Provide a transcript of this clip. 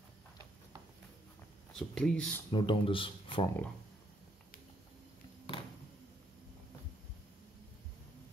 So please note down this formula.